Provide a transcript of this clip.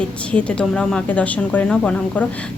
দিচ্ছি, তো তোমরাও মাকে দর্শন করে নাও, প্রণাম করো।